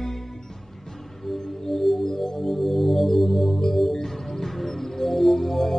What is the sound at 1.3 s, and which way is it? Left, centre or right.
Music, centre.